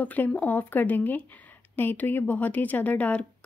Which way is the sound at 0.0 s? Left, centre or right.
Left.